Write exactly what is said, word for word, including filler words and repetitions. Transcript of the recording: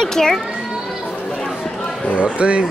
Here. Well, I think.